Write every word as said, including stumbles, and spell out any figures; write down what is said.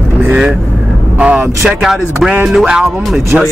Yeah. Um, check out his brand new album. It just